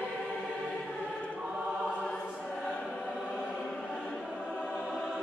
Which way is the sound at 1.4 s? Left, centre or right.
Right.